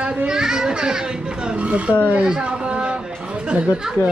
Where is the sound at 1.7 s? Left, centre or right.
Right.